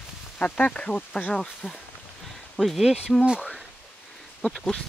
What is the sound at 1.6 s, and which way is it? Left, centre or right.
Speech, centre.